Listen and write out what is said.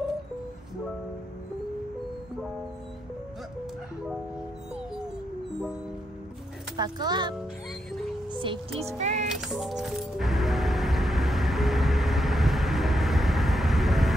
Buckle up. Safety's first.